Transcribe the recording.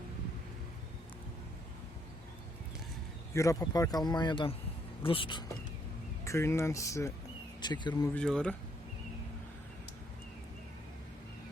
Europa Park Almanya'dan Rust köyünden size çekiyorum bu videoları.